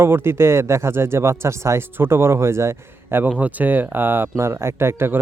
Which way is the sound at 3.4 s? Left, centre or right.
Right.